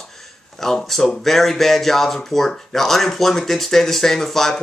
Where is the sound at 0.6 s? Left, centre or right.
Centre.